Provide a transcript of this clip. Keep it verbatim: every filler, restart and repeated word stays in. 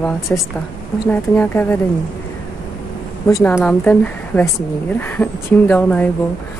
Cesta. Možná je to nějaké vedení. Možná nám ten vesmír tím dal najevo,